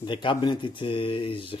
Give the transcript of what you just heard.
The cabinet is